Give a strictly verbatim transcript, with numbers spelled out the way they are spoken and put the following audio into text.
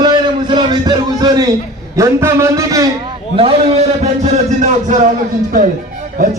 ముసలాం ఇద్దరు కూర్చొని ఎంత మందికి నాలుగు వేల పెన్షన్ వచ్చిందో ఒకసారి ఆలోచించుకోవాలి.